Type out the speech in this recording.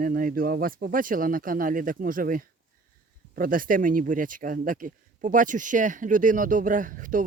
Не найду. А вас побачила на каналі, так може ви продасте мені бурячка. Так і побачу ще людину добра, хто.